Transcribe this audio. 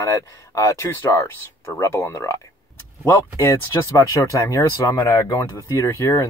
On it. 2 stars for Rebel on the Rye. Well, it's just about showtime here, so I'm going to go into the theater here.